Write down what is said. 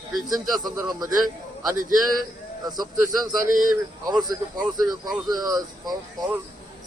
पेन्शनच्या संदर्भामध्ये आणि जे सबस्टेशन्स आणि पॉवर.